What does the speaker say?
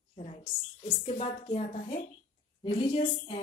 Rights. इसके बाद क्या आता है? रिलीजियस।